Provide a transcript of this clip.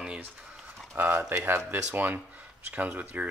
These. They have this one, which comes with your